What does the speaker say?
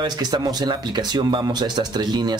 Una vez que estamos en la aplicación, vamos a estas tres líneas.